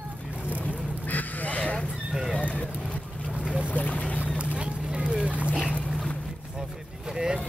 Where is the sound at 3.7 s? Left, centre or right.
Left.